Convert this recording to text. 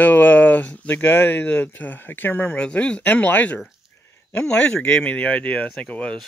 So the guy that, I can't remember, it was M. Lizer. M. Lizer gave me the idea, I think it was.